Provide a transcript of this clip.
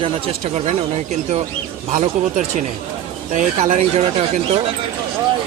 জানার চেষ্টা করবেন, উনি কিন্তু ভালো কবুতর চিনে। তাই এই কালারিং জোড়াটাও কিন্তু।